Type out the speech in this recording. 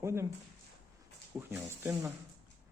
Ходимо. Кухня гостинна.